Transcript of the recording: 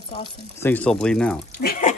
That's awesome. This thing's still bleeding out.